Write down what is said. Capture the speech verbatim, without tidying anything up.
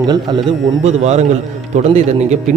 அல்லது ஒன்பது வாரங்கள் தொடர்ந்து இதை நீங்கள் பின்.